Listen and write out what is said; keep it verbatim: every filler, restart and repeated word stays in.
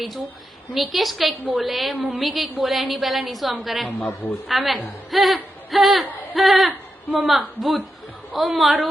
છું. નિકેશ કંઈક બોલે, મમ્મી કંઈક બોલે, એની પહેલા નિશુ આમ કરે. મમ્મા ભૂત. આમે મમ્મા ભૂત. ઓ મારું.